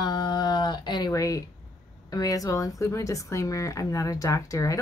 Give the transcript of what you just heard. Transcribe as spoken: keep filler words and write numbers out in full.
Uh, anyway, I may as well include my disclaimer. I'm not a doctor. I don't.